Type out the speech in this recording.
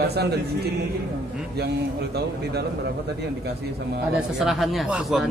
Perhiasan dan cincin mungkin yang lu tahu di dalam berapa tadi yang dikasih sama ada seserahannya. Wah, gua.